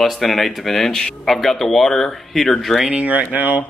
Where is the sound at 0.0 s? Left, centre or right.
Centre.